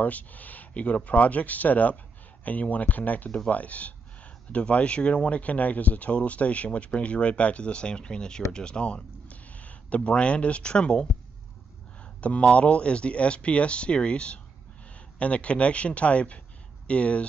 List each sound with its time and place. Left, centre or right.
0.0 s speech: left
12.0 s a sound: left
12.5 s speech: left